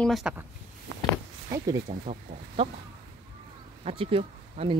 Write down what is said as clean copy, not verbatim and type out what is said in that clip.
いましたか。はい、クレちゃん、とことこ。あっち行くよ。雨。